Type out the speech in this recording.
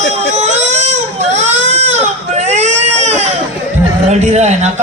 Ready Rai ना.